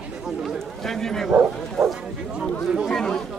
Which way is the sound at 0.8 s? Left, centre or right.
Centre.